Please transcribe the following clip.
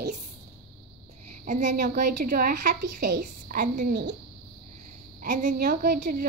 And then you're going to draw a happy face underneath. And then you're going to draw